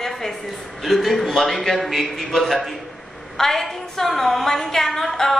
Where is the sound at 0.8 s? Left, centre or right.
Centre.